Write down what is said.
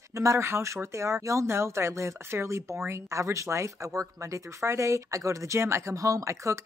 No matter how short they are. Y'all know that I live a fairly boring, average life. I work Monday through Friday. I go to the gym, I come home, I cook,